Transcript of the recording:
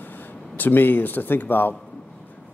To me, is to think about.